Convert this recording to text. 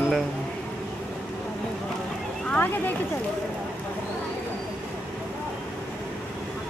आगे देख के चलो।